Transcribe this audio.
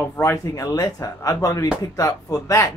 Of writing a letter. I'd want to be picked up for that.